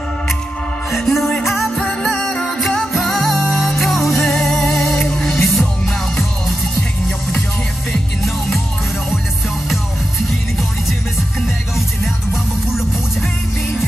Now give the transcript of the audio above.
너의 아픈 나로 덮어도 돼. 네 속마음도 이제 책임력 부족. Can't fake it no more. 끌어올려 속도 튀기는 건 이쯤에서 끝내고 이제 나도 한번 불러보자. Baby.